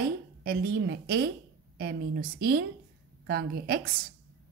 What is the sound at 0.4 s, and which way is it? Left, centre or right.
Speech, right.